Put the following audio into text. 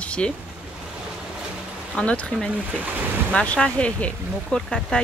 En notre humanité. Masha hehe, mokorkata.